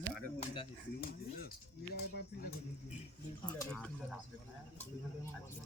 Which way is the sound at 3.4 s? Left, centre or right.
Centre.